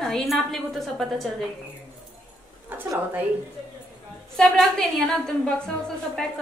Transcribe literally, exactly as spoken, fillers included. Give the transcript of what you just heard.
ये नाप लेबो तो सब पता चल जाएगा। अच्छा लगता है। सब रख देनी है ना तुम, बक्सा उक्सा सब पैक।